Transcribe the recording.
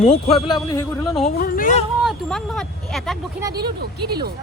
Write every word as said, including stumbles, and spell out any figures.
মোক খুৱাই পেলাই আপুনি হেৰি কৰি থাকিলে নহ'ব নহয় তেনেকে। নহয়, তোমাক নহয়, এটাক দক্ষিণা দিলোতো। কি দিলো?